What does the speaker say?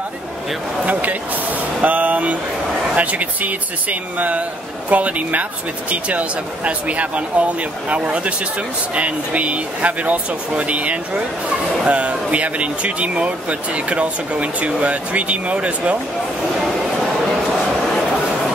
Yep. Okay. As you can see, it's the same quality maps with details as we have on all of our other systems, and we have it also for the Android. We have it in 2D mode, but it could also go into 3D mode as well.